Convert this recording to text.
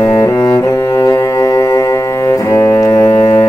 (no speech)